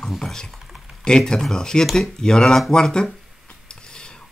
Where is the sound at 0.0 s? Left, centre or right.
Centre.